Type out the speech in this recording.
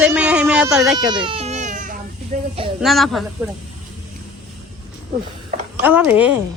মেয়ে মেয়ে তার রাখা দে। না না, আরে।